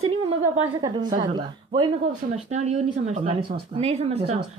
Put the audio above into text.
नहीं, mummy papa से कर दूंगी शादी। वही मेरे को समझता है और ये नहीं समझता। मैं नहीं समझता। नहीं समझता।